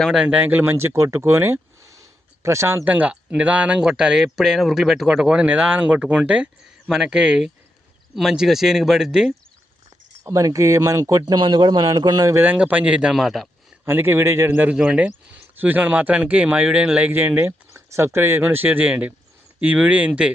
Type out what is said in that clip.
అన్ని ట్యాంకులు మంచిగా కొట్టుకొని ప్రశాంతంగా నిదానంగా కొట్టాలి. ఎప్పుడైనా ఉరుకులు పెట్టి కొట్టుకొని నిదానం కొట్టుకుంటే మనకి మంచిగా చేనికి పడిద్ది. మనకి మనం కొట్టిన మందు కూడా మనం అనుకున్న విధంగా పనిచేసిద్ది అనమాట. అందుకే వీడియో చేయడం జరుగుతుంది. చూసిన వాళ్ళు మాత్రానికి మా వీడియోని లైక్ చేయండి, సబ్స్క్రైబ్ చేసుకుంటే షేర్ చేయండి. ఈ వీడియో ఇంతే.